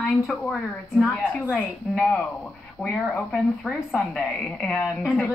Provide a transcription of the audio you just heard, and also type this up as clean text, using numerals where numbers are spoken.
To order. It's not too late. No, we are open through Sunday and